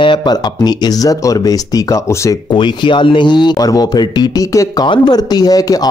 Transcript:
पर अपनी इज्जत और बेइज्जती का उसे कोई ख्याल नहीं। और वो फिर टीटी के कान भरती है कि।